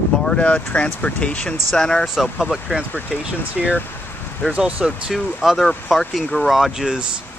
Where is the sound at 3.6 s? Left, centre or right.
Centre.